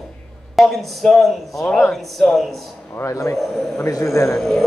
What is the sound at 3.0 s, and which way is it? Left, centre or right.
Speech, left.